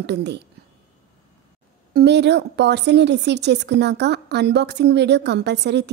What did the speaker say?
ఉంటుంది. మీరు పార్సిల్ని రిసీవ్ చేసుకున్నాక unboxing video compulsory.